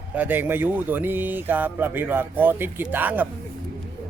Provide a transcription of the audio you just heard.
ถ้าแดงมาอยู่ตัวนี้ก็ประเภทว่าก็ติดกีตางครับ